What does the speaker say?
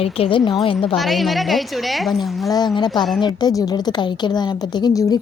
കഴിക്കരുത്, നോ എന്ന് പറയുന്നുണ്ട്. അപ്പോൾ ഞങ്ങൾ അങ്ങനെ പറഞ്ഞിട്ട് ജൂലിയുടെ അടുത്ത് കഴിക്കരുത് പറഞ്ഞപ്പോഴത്തേക്കും ജൂലി.